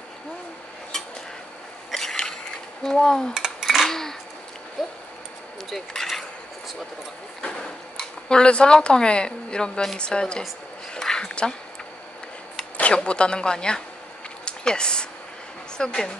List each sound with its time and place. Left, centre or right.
1.9 s mechanisms: centre
2.8 s speech: centre
3.3 s dishes: centre
3.8 s a sound: centre
4.8 s speech: centre
7.4 s speech: centre
11.0 s a sound: centre
12.7 s speech: left
14.4 s a sound: centre
15.8 s speech: centre